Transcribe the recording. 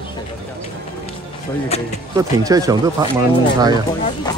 所以佢個停車場都泊滿晒啊！